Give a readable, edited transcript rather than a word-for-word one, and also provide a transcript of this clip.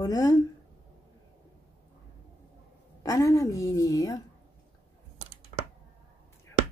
이거는 바나나 미인이에요.